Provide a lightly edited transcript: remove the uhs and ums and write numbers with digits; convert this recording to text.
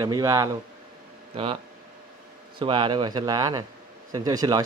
HDMI 3 luôn. Đó. Số 3 đó rồi, xanh lá nè. Xin lỗi.